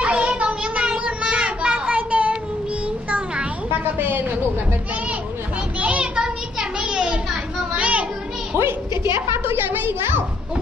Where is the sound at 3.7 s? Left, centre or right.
Right.